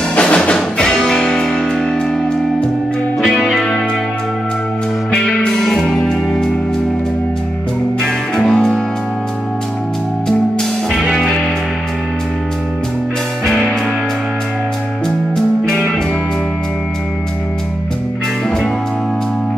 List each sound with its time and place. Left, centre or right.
0.1 s music: left
0.7 s music: centre
1.8 s music: centre
3.5 s music: centre
5.1 s music: left
5.6 s music: centre
8.0 s music: centre
8.5 s music: left
10.9 s music: centre
13.5 s music: centre